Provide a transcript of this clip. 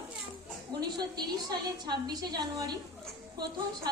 1930 সালের 26শে জানুয়ারি প্রথম।